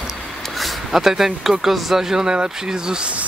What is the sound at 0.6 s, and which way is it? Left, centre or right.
Speech, centre.